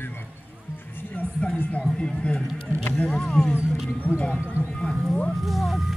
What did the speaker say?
Silas Stanisław, Team Lewek Skórzyński, Kuba.